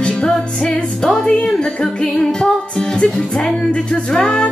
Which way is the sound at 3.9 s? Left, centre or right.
Centre.